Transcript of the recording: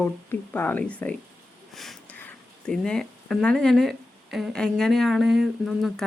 പൊട്ടി പാളീസായി. പിന്നെ എന്നാലും ഞാൻ എങ്ങനെയാണ് എന്നൊന്നും.